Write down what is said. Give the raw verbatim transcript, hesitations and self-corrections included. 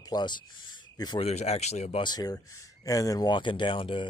plus before there's actually a bus here, and then walking down to